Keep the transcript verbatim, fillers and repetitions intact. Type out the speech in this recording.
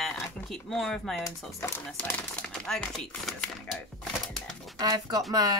I can keep more of my own sort of stuff on this side. So my bag of treats is just gonna go in there. I've got my